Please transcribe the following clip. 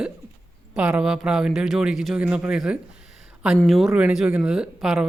പറവ പ്രാവിന്റെ ഒരു ജോഡിക്ക് ചോദിക്കുന്ന പ്രൈസ് 500 രൂപയാണ് ചോദിക്കുന്നത്. പറവ.